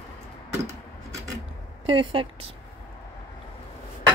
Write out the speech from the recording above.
Perfect.